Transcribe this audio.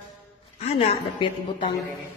Ana, dapit ibutang.